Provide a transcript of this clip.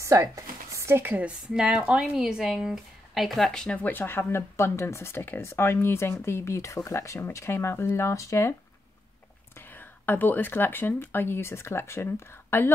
So, stickers. Now, I'm using a collection of which I have an abundance of stickers. I'm using the Beautiful collection, which came out last year. I bought this collection. I use this collection. I